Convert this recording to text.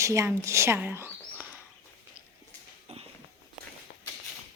अशी आमची शाळा.